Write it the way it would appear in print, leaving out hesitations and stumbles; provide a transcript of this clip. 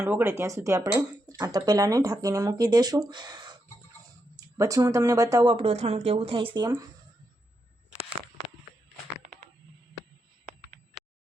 ઓગળે ત્યાં સુધી આપણે આ તપેલાને ઢાંકીને મૂકી દઈશું. પછી હું તમને બતાવું આપણું અથાણું કેવું થાય છે એમ.